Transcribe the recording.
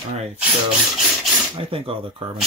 Alright, so I think all the carbon